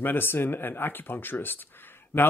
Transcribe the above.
Medicine and acupuncturist. Now